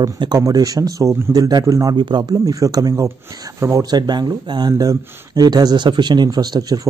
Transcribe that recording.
accommodation, so that will not be problem if you're coming out from outside Bangalore, and it has a sufficient infrastructure for.